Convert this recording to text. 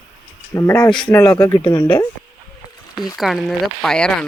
നമ്മുടെ ആവശ്യത്തിനുള്ളതൊക്കെ കിട്ടുന്നുണ്ട്. ഈ കാണുന്നത് പയറാണ്.